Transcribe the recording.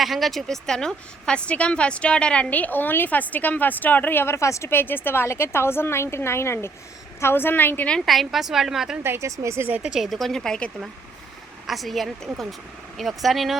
లెహంగా చూపిస్తాను. First come first order అండి. Only first come first order. ఎవరు ఫస్ట్ పే చేస్తే వాళ్ళకే. 1099 అండి, 1099. టైం పాస్ వాళ్ళు మాత్రం దయచేసి మెసేజ్ అయితే చేయొద్దు. కొంచెం పైకెత్తమా అసలు ఎంత ఇంకొంచెం. ఇది ఒకసారి నేను.